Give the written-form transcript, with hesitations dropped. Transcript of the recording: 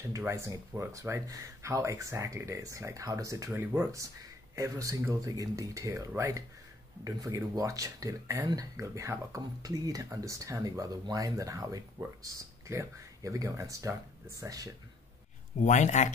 Tenderizing it works, right? How exactly it is, like how does it really works? Every single thing in detail, right? Don't forget to watch till end. You'll have a complete understanding about the wine and how it works. Clear? Here we go and start the session. Wine.